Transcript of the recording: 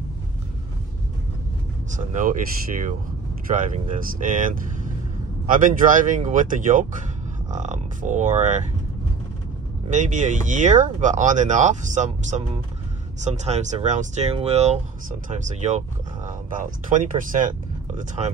So no issue driving this. And I've been driving with the yoke for maybe a year, but on and off. Sometimes the round steering wheel, sometimes the yoke, about 20% of the time.